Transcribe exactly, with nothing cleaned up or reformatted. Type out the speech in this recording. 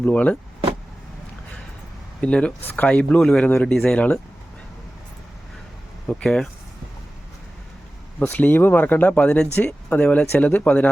Blue ആണ്. പിന്നെ ഒരു സ്കൈ ബ്ലൂവിൽ വരുന്ന ഒരു ഡിസൈനാണ്. ഓക്കെ, അപ്പോൾ സ്ലീവ് മറക്കണ്ട, പതിനഞ്ച്, അതേപോലെ ചിലത് പതിനാറ്.